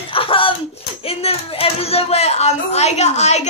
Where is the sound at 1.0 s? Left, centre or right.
Left.